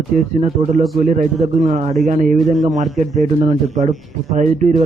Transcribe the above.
చేసిన తోటలోకి వెళ్ళి రైతు దగ్గర అడిగాను, ఏ విధంగా మార్కెట్ రేట్ ఉందని చెప్పాడు. 15 to 20.